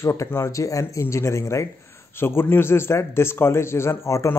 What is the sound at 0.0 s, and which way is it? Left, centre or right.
A man's voice, left.